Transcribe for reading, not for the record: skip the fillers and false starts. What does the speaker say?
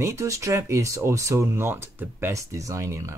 NATO strap is also not the best design in my